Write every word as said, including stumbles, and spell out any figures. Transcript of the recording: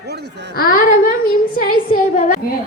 ஆரம்பம் இம்சை செய்பவர்.